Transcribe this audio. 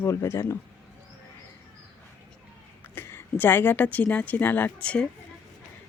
বলবে জানো? জায়গাটা চিনা চিনা লাগছে।